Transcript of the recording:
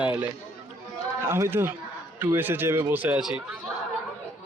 তাহলে আমি তো 2S চেপে বসে আছি।